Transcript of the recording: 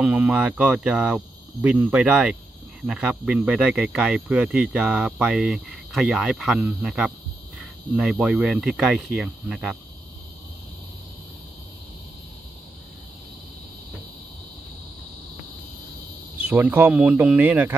ลงมาก็จะบินไปได้นะครับบินไปได้ไกลๆเพื่อที่จะไปขยายพันธุ์นะครับ ในบริเวณที่ใกล้เคียงนะครับ ส่วนข้อมูลตรงนี้นะคร